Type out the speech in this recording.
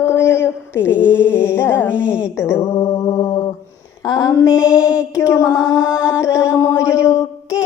പീഠമിട്ടു. അമ്മയ്ക്കു മാത്രമൊരുക്കി.